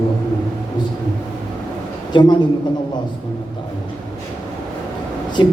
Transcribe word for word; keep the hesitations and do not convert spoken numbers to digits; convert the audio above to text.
Muslim. Jamaah dimuliakan Allah Subhanahu wa taala.